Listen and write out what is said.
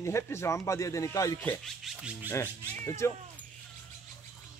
햇빛을 안 받아야 되니까 이렇게. 네, 됐죠?